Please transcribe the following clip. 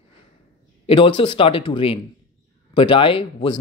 It also started to rain, but I was